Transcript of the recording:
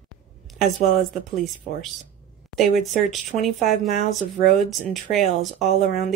as well as the police force. They would search 25 miles of roads and trails all around.